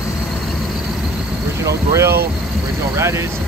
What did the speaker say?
Original grill, original radish.